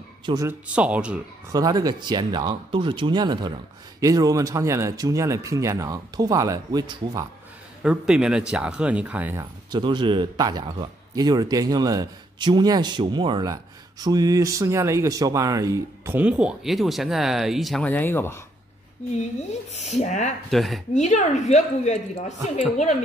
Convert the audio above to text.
就是造纸和它这个肩章都是9年的特征，也就是我们常见的9年的平肩章。头发呢为粗发，而背面的夹盒你看一下，这都是大夹盒，也就是典型的9年修磨而来，属于10年的一个小版而已。通货也就现在1000块钱一个吧。 1000？对。你这是越估越低了，幸亏我这。